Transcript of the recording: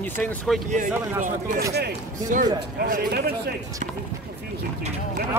You're saying the score, you keep on selling. That's what I thought. Okay. Sir. All right, 11-6. Confusing to you.